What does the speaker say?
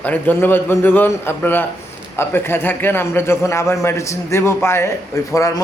অনেক ধন্যবাদ বন্ধুগণ, আপনারা অপেক্ষায় থাকেন, আমরা যখন আবার মেডিসিন দেবো পায়ে ওই ফোড়ার।